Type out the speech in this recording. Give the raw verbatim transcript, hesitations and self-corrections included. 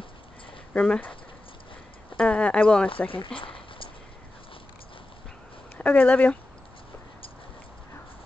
Irma. Uh, I will in a second. Okay, love you.